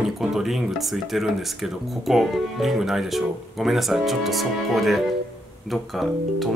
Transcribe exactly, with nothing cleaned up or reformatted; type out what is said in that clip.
にことリングついてるんですけど、ここリングないでしょう。ごめんなさい、ちょっと速攻でどっか飛